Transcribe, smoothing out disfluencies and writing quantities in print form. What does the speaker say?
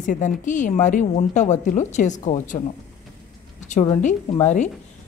దానికి మరి ఉంట వత్తిలు చేసుకోవచ్చును. చూడండి, మరి.